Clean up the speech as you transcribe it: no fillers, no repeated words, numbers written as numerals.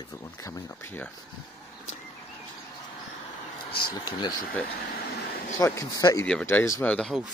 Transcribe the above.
Favourite one coming up here. It's looking a little bit, it's like confetti the other day as well. The whole